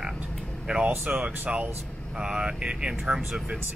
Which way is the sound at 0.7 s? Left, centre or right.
Right.